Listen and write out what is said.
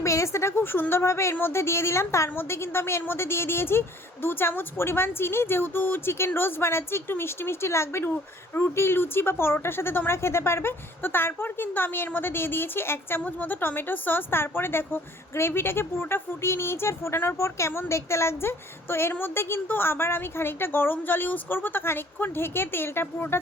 বেরেস্তাটা খুব সুন্দরভাবে এর মধ্যে দিয়ে দিলাম। তার মধ্যে কিন্তু আমি এর মধ্যে দিয়ে দিয়েছি 2 চামচ পরিমাণ চিনি। যেহেতু চিকেন রোস্ট বানাচ্ছি, একটু মিষ্টি মিষ্টি লাগবে, রুটি, লুচি বা পরোটার সাথে তোমরা খেতে পারবে। তো তারপর কিন্তু আমি এর মধ্যে দিয়ে দিয়েছি 1 চামচ মতো টমেটো সস। তারপরে দেখো গ্রেভিটাকে পুরোটা ফুটিয়ে নিয়েছি, আর ফোটানোর পর কেমন দেখতে লাগছে। তো এর মধ্যে কিন্তু আবার আমি খানিকটা গরম জল ইউজ করবো। তো খানিকক্ষণ ঢেকে তেলটা পুরোটা